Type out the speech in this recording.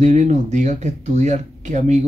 Nos diga qué estudiar, qué amigo.